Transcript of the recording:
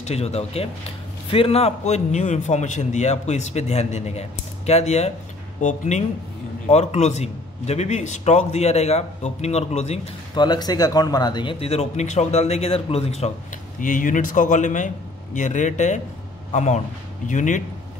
Wastage होता है। Okay, फिर ना आपको न्यू इन्फॉर्मेशन दिया है, आपको इस पर ध्यान देने का है। क्या दिया है? ओपनिंग और क्लोजिंग। जब भी स्टॉक दिया रहेगा ओपनिंग और क्लोजिंग, तो अलग से एक अकाउंट बना देंगे। तो इधर ओपनिंग स्टॉक डाल देंगे, इधर क्लोजिंग स्टॉक। तो ये यूनिट्स का कॉलम है, ये रेट है, अमाउंट, यूनिट।